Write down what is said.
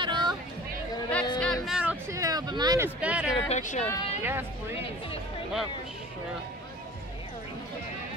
Medal. Beck's got a medal too, but mine is better. Let's get a picture. Yes, please. Oh, sure.